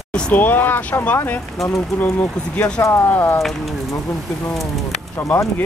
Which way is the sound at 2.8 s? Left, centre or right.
Left.